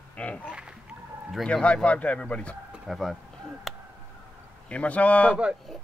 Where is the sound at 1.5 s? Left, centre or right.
Left.